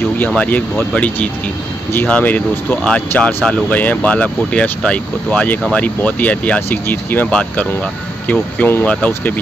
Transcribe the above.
होगी हमारी एक बहुत बड़ी जीत की। जी हाँ मेरे दोस्तों, आज 4 साल हो गए हैं बालाकोट एयर स्ट्राइक को। तो आज एक हमारी बहुत ही ऐतिहासिक जीत की मैं बात करूंगा कि वो क्यों हुआ था, उसके।